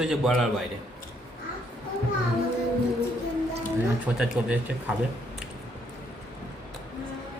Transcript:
হয়েছে বলার বাইরে। ছোচা চলে এসেছে, খাবে।